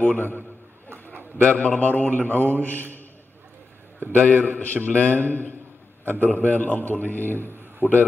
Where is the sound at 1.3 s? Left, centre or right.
Left.